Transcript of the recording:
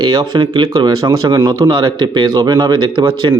এই অপশনে ক্লিক করবেন, সঙ্গে সঙ্গে নতুন আর একটি পেজ ওপেন হবে। দেখতে পাচ্ছেন।